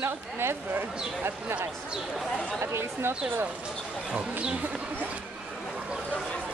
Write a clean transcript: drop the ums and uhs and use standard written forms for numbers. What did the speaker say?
Not never at night. At least not alone. Okay.